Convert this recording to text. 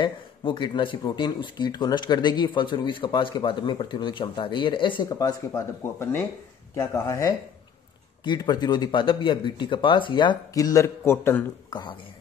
वो कीटनाशी प्रोटीन उस कीट को नष्ट कर देगी। फलस्वरूप इस कपास के पादप में प्रतिरोधक क्षमता आ गई है। ऐसे कपास के पादप को अपन ने क्या कहा है? कीट प्रतिरोधी पादप या बीटी कपास या किलर कॉटन कहा गया है।